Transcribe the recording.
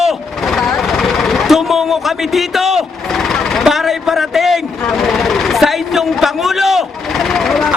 Tumungo kami dito para iparating sa inyong Pangulo.